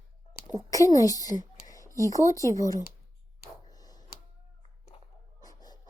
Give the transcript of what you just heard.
오케이, nice. 이거지, 바로.